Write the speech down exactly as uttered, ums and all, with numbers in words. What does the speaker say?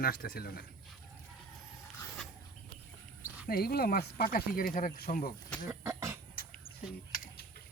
আসতেছিল না। না, এইগুলো মাছ পাকা শিকারি ছাড়া সম্ভব। সেই।